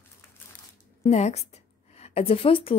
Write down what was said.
Next, at the first